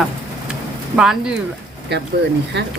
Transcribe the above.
หวานดี กับเบอร์นี่ค่ะ